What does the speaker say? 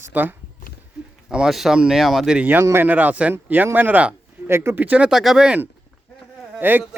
আমার সামনে আমাদের ইয়াং ম্যানেরা আছেন। ইয়াং ম্যানেরা একটু পিছনে তাকাবেন। একটু।